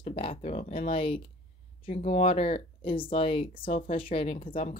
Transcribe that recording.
To the bathroom, and like drinking water is like so frustrating because I'm